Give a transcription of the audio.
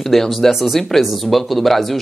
Dividendos dessas empresas. O Banco do Brasil